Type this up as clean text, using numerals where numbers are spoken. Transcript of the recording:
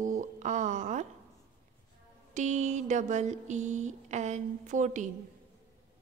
14.